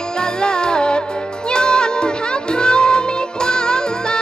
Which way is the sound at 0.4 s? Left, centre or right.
Left.